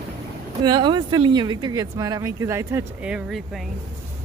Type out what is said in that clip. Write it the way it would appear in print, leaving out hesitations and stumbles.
No, I was telling you, Victor gets mad at me because I touch everything.